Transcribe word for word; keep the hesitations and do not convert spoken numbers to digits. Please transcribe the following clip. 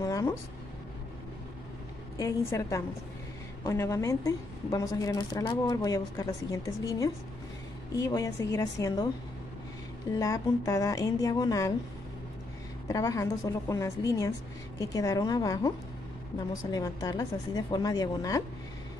Acomodamos e insertamos. Hoy nuevamente vamos a girar nuestra labor, voy a buscar las siguientes líneas y voy a seguir haciendo la puntada en diagonal, trabajando solo con las líneas que quedaron abajo. Vamos a levantarlas así de forma diagonal.